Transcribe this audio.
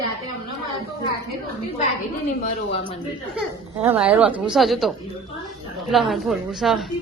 હા, મારે રોધવું છે હજુ તો, લહણ ફોલવું છે.